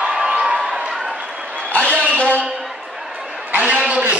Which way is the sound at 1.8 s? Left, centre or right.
Right.